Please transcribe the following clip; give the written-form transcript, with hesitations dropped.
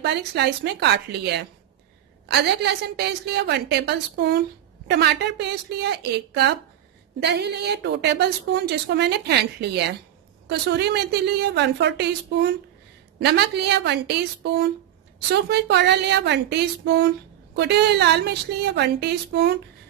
बारीक स्लाइस में काट लिया है। अदरक लहसुन पेस्ट लिया 1 टेबलस्पून, टमाटर पेस्ट लिया 1 कप, दही लिया 2 टेबलस्पून जिसको मैंने फेंट लिया है, कसूरी मेथी लिया 1/4 टीस्पून, नमक लिया 1 टीस्पून, सूख मिर्च पाउडर लिया 1 टीस्पून, कुटी हुई लाल मिर्च लिया 1 टीस्पून।